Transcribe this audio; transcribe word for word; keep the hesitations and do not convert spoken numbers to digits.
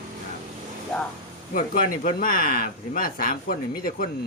ครับ จ้า งวดก่อนนี่เพิ่นมาสิมาสามคนนี่มีแต่คน